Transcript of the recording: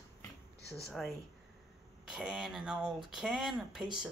This is a can, an old can, a piece